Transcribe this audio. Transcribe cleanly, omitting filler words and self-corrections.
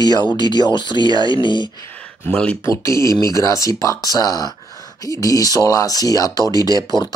Yahudi di Austria ini meliputi imigrasi paksa, diisolasi atau dideportasi.